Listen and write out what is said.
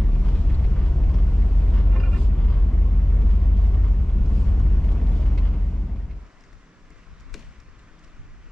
(no speech)